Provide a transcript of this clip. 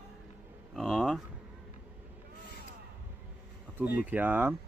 О. А тут Лук'ян.